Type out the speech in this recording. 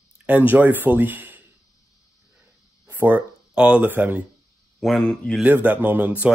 Enjoy fully for all the family when you live that moment. So.